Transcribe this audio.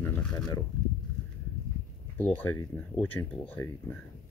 На камеру. Плохо видно, очень плохо видно.